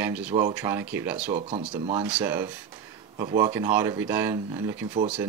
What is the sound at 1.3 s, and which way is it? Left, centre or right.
Speech, centre.